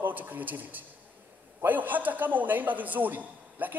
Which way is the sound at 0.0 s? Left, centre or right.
Right.